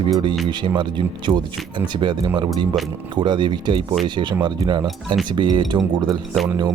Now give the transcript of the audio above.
ഈ വിഷയം അർജുൻ ചോദിച്ചു. അൻസിബ അതിന് മറുപടിയും പറഞ്ഞു. കൂടാതെ എവിക്റ്റായി പോയ ശേഷം അർജുനാണ് അൻസിബയെ ഏറ്റവും കൂടുതൽ തവണ.